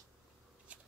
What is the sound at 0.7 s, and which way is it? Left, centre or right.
Scissors, right.